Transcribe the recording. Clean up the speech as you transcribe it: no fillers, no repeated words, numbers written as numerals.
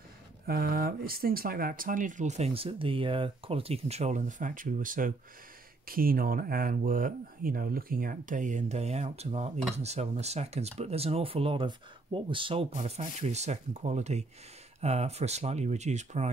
It's things like that, tiny little things that the quality control in the factory were so keen on and were, you know, looking at day in, day out to mark these and sell them as seconds. But there's an awful lot of what was sold by the factory as second quality for a slightly reduced price.